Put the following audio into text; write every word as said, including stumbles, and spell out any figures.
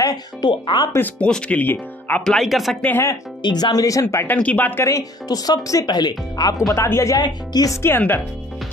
तो आप इस पोस्ट के लिए अप्लाई कर सकते हैं। एग्जामिनेशन पैटर्न की बात करें तो सबसे पहले आपको बता दिया जाए कि इसके अंदर।